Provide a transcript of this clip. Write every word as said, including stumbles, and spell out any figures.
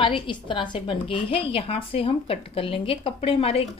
हमारी इस तरह से बन गई है। यहाँ से हम कट कर लेंगे। कपड़े हमारे।